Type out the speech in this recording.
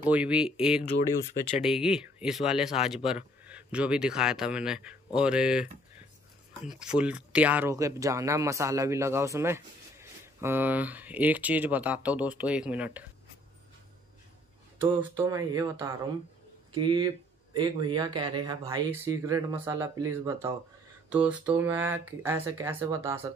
कोई भी एक जोड़ी उस पर चढ़ेगी इस वाले साज पर जो भी दिखाया था मैंने। और फुल तैयार होके जाना, मसाला भी लगा उसमें। एक चीज़ बताता हूँ दोस्तों, एक मिनट। दोस्तों मैं ये बता रहा हूँ कि एक भैया कह रहे हैं भाई सीक्रेट मसाला प्लीज़ बताओ। दोस्तों मैं ऐसे कैसे बता सकता।